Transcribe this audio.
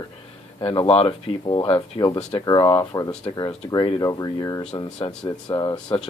And a lot of people have peeled the sticker off, or the sticker has degraded over years, and since it's such